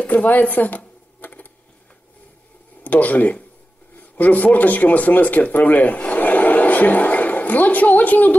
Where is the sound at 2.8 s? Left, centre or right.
Left.